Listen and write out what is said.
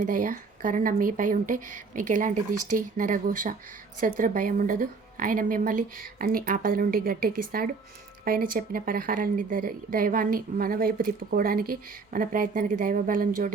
దయ, కరుణ మీపై ఉంటే మీకు ఎలాంటి దిష్టి, నరఘోష, శత్రు భయం ఉండదు. ఆయన మిమ్మల్ని అన్ని ఆపదల నుండి గట్టెక్కిస్తాడు. పైన చెప్పిన పరిహారాన్ని దైవాన్ని మన వైపు తిప్పుకోవడానికి మన ప్రయత్నానికి దైవబలం జోడి.